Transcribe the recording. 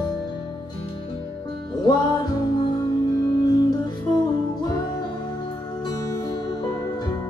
What a wonderful world.